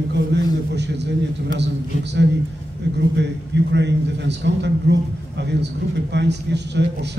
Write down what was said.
Kolejne posiedzenie, tym razem w Brukseli, grupy Ukraine Defense Contact Group, a więc grupy państw jeszcze o